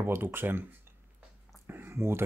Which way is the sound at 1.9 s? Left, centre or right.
Right.